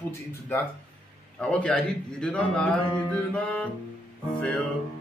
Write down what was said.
Put into that. Okay, I did. You do not lie, you do not fail.